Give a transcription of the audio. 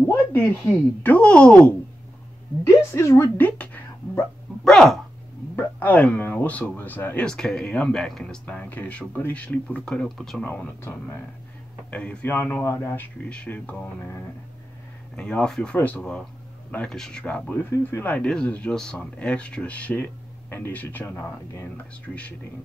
What did he do? This is ridiculous. Bruh. Hey man, what's up with that? It's KA. I'm back in this thing. K show. Go to sleep with a cut up, put on the tongue, man. Hey, if y'all know how that street shit go, man, and y'all feel, first of all, like and subscribe. But if you feel like this is just some extra shit and they should channel out again, like street shit ain't.